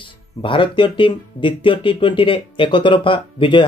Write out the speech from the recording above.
ଭାରତୀୟ ଟିମ୍ ଦ୍ୱିତୀୟ ଟି-20ରେ ଏକତରଫା ବିଜୟ।